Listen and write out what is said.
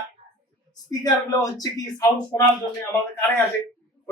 Speaker গুলো হচ্ছে কি সাউন্ড শোনার জন্য আমাদের কানে আসে।